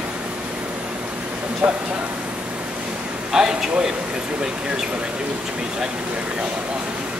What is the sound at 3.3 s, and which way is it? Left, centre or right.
Speech, centre.